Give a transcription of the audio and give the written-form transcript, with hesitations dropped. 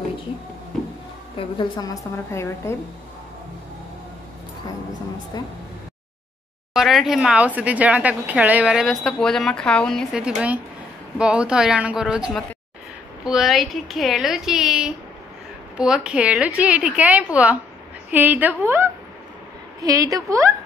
ହୋଇଛି। ତ ଏବେ ଖାଲି ସମସ୍ତଙ୍କର ଖାଇବା ଟାଇମ୍, ଖାଇବେ ସମସ୍ତେ। ପରେ ଏଠି ମାଉସୀ 2 ଜଣ ତାକୁ ଖେଳେଇବାରେ ବ୍ୟସ୍ତ। ପୁଅ ଜମା ଖାଉନି, ସେଥିପାଇଁ ବହୁତ ହଇରାଣ କରଉଛି ମୋତେ। ପୁଅ ଏଇଠି ଖେଳୁଛି, ପୁଅ ଖେଳୁଛି ଏଇଠି। କାଇଁ ପୁଅ? ହେଇ ତ ପୁଅ, ହେଇ ତ ପୁଅ।